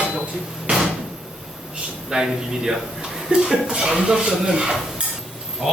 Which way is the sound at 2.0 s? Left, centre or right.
Centre.